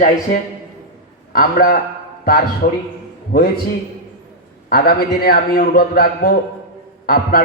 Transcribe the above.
চাইছে, আমরা তার শরিক হয়েছি। আগামী দিনে আমি অনুরোধ রাখব আপনার।